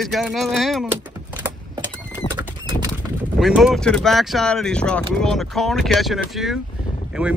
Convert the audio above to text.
He's got another hammer. We moved to the back side of these rocks. We were on the corner catching a few, and we